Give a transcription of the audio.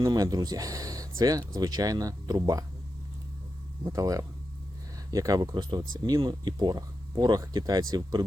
Міномет, друзі, це звичайна труба металева, яка використовується міну і порох. Порох китайців.